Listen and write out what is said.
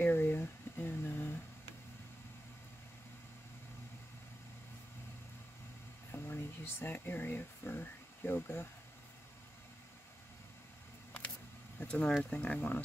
Area, and I want to use that area for yoga. That's another thing I want to